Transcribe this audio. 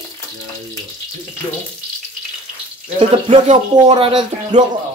Ya iya. Ceblok. Ceblok ya apa ora ada ceblok kok.